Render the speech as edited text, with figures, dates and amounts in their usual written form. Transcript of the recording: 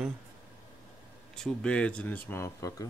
Two beds in this motherfucker.